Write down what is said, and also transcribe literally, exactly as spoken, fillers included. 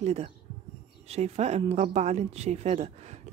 ده، شايفة المربع اللي انت شايفاه ده.